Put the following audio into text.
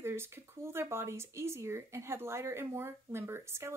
Could cool their bodies easier and had lighter and more limber skeletons.